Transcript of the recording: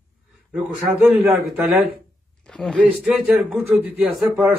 ریکو ݰادونی لاکھی تالار۔ رے اسٹریچر گوݯو دیتی ہسے پرا۔